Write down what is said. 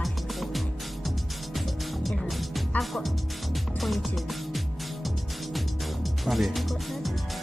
Life in Fortnite. I've got 22. Have you? You got 30?